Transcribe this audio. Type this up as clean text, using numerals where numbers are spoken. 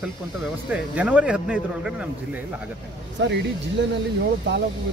ತಲುಪುವಂಥ ವ್ಯವಸ್ಥೆ ಜನವರಿ 15ರೊಳಗಡೆ ನಮ್ಮ ಜಿಲ್ಲೆಯಲ್ಲಿ ಆಗುತ್ತೆ. ಸರ್, ಇಡೀ ಜಿಲ್ಲೆನಲ್ಲಿ 7 ತಾಲೂಕು.